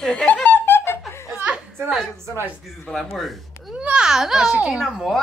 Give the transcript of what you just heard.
Você não acha esquisito falar amor? Não, não. Acho que quem namora.